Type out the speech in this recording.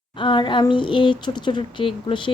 আর আমি এই ছোটো ছোটো ট্রেগুলো।